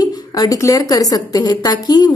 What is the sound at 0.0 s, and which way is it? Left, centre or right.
A woman's voice, left.